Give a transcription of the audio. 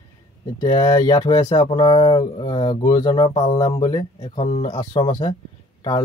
এতিয়া ইয়াত হৈ আছে আপোনাৰ গুৰুজনাৰ পালনাম বুলি এখন আশ্ৰম আছে। তাৰ।